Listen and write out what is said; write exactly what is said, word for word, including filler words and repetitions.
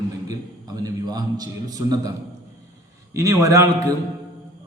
ഉണ്ടെങ്കിൽ അവന് വിവാഹം ചെയ്യൽ സുന്നത്താണ്. ഇനി ഒരാൾക്ക്